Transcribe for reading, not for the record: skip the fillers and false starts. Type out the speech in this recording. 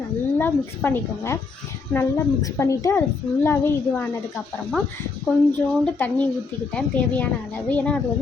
நல்லா மிக்ஸ் பண்ணிக்கோங்க. நல்லா மிக்ஸ் பண்ணிவிட்டு அது ஃபுல்லாகவே இதுவானதுக்கப்புறமா கொஞ்சோண்டு தண்ணி ஊற்றிக்கிட்டேன் தேவையான அளவு. ஏன்னா அது வந்து.